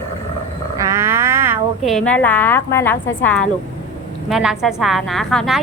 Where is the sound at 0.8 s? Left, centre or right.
Centre.